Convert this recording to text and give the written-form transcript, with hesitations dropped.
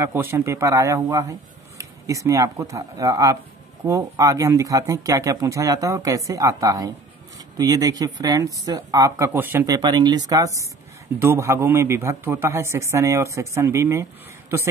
Question paper आया हुआ है। इसमें आपको आगे हम दिखाते हैं क्या क्या पूछा जाता है और कैसे आता है। तो ये देखिए फ्रेंड्स, आपका question paper English का दो भागों में विभक्त होता है, सेक्शन ए और सेक्शन बी में। तो।